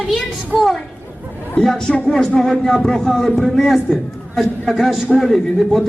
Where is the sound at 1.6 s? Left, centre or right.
Centre.